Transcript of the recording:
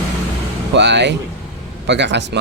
Huay, pagkakasma.